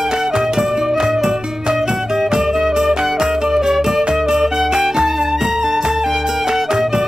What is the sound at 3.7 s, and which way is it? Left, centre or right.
Music, centre.